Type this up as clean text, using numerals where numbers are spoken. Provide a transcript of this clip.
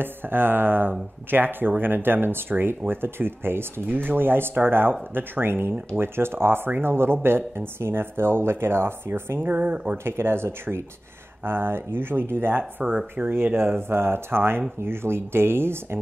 With Jack here, we're going to demonstrate with the toothpaste. Usually I start out the training with just offering a little bit and seeing if they'll lick it off your finger or take it as a treat. Usually do that for a period of time, usually days, and